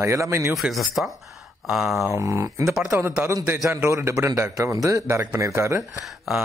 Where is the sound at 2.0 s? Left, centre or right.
Right.